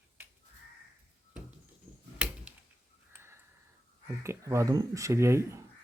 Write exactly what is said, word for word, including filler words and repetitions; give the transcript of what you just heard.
Okay, അപ്പോൾ അതും ശരിയായി.